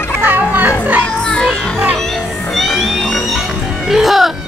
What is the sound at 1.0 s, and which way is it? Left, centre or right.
Music, centre.